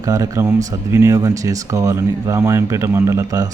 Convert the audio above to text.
కార్యక్రమం సద్వినియోగం చేసుకోవాలని రామాయంపేట మండల.